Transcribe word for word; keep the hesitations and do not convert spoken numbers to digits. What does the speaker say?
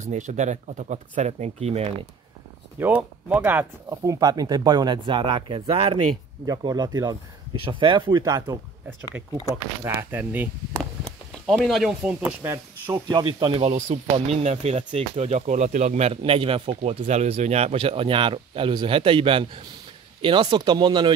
És a derekatakat szeretnénk kímélni. Jó, magát a pumpát, mint egy bajonetzár rá kell zárni gyakorlatilag, és ha felfújtátok, ezt csak egy kupak rátenni. Ami nagyon fontos, mert sok javítani való szup van mindenféle cégtől gyakorlatilag, mert negyven fok volt az előző nyár, vagy a nyár előző heteiben. Én azt szoktam mondani, hogy